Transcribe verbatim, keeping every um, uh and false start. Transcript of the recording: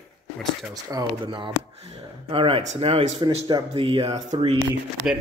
What's toast? Oh, the knob. Yeah. All right, so now he's finished up the uh, three vent.